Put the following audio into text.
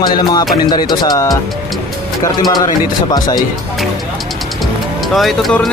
Kanilang mga paninda rito sa Cartimar na rin dito sa Pasay. So ituturo.